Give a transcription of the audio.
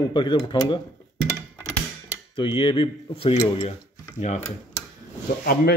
ऊपर की तरफ उठाऊंगा तो ये भी फ्री हो गया यहाँ से। तो अब मैं।